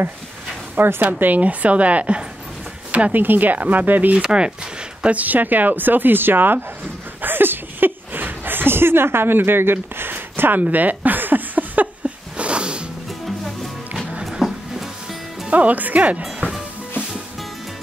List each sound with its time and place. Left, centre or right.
0.7 s speech: right
1.0 s a woman's voice: right
3.2 s speech: right
4.2 s a woman's voice: centre
5.0 s speech: right
7.2 s a sound: right
12.4 s music: right
14.4 s a sound: centre
15.5 s speech: right